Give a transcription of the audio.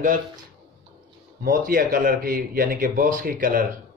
रंगत मोतिया कलर की, यानी कि बोस्की कलर।